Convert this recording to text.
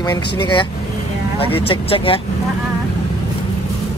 Main kesini kayak. Iya. Lagi cek-cek ya.